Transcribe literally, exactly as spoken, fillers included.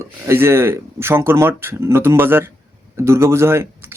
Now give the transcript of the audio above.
এই যে শঙ্কর মঠ, নতুন বাজার, দুর্গাপুজো হয়।